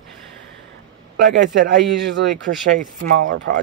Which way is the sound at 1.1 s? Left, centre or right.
Right.